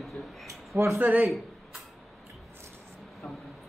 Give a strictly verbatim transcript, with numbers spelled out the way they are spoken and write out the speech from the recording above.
पर्छ रे।